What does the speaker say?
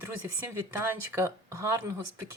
Друзі, всім вітанчика, гарного, спокійного.